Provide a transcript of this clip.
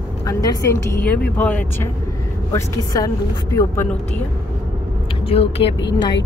अंदर से इंटीरियर भी बहुत अच्छा है और इसकी सन रूफ भी ओपन होती है, जो कि अभी नाइट।